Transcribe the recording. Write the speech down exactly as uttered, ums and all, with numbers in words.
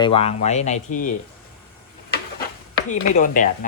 ไปวางไว้ในที่ ที่ไม่โดนแดดนะ